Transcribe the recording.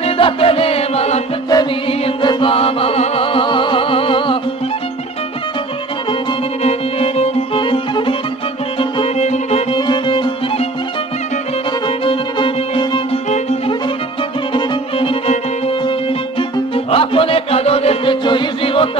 Da te nema, srce mi se slama. Ako nekad odeš, neću iz života.